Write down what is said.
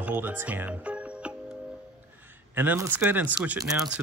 Hold its hand. And then let's go ahead and switch it now to